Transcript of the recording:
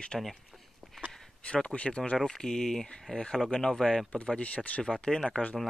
Pomieszczenie. W środku siedzą żarówki halogenowe po 23 W na każdą.